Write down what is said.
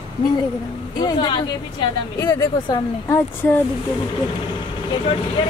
नहीं दिख रहा। ये तो आगे भी ज्यादा। इधर देखो सामने। अच्छा, दिख गया, दिख गया। ये जो डियर।